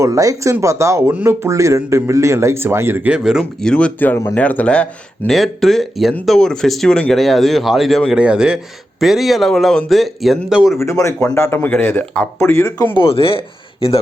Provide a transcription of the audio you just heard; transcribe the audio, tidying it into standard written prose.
லைக்ஸ்ன்னு பார்த்தா 1.2 million likes வாங்கியிருக்கு வெறும் 24 மணி நேரத்தில். நேற்று எந்த ஒரு ஃபெஸ்டிவலும் கிடையாது, ஹாலிடேவும் கிடையாது, பெரிய லெவலில் வந்து எந்த ஒரு விடுமுறை கொண்டாட்டமும் கிடையாது. அப்படி இருக்கும்போது இந்த